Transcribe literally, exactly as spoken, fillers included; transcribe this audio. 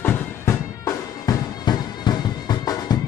(no speech)